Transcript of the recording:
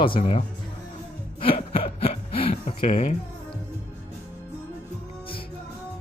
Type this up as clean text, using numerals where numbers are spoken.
하시네요. 오케이.